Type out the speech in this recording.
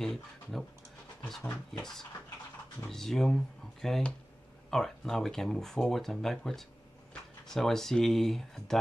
Nope. This one, yes. Resume. Okay. All right, now we can move forward and backward. So I see a